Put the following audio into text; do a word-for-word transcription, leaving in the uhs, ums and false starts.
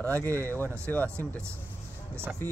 Verdad que, bueno, Seba siempre es desafío.